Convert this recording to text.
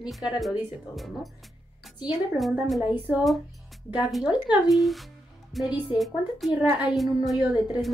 Mi cara lo dice todo, ¿no? Siguiente pregunta me la hizo Gaby. Hola, Gaby. Me dice, ¿cuánta tierra hay en un hoyo de 3